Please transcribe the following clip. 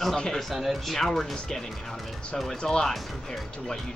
Some percentage. Now we're just getting out of it, so it's a lot compared to what you